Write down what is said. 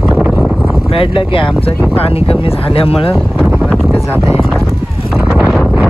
Bad luck आहे आमचं की पाणी कमी झाल्यामुळं मला तिथे जाता येईना.